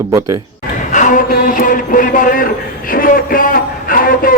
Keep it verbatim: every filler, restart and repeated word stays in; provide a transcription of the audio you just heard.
বক্তব্যতে। আহত শহীদ পরিবারের সুরক্ষা, আহত।